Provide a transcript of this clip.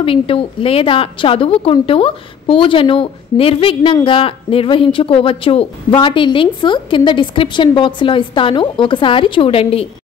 వింటూ లేదా చదువుకుంటూ పూజను నిర్విఘ్నంగా నిర్వహించుకోవచ్చు. వాటి లింక్స్ కింద డిస్క్రిప్షన్ బాక్స్లో ఇస్తాను, ఒకసారి చూడండి.